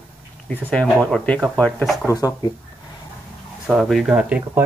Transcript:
Disassemble or take apart the screws of it. So I will gonna take apart.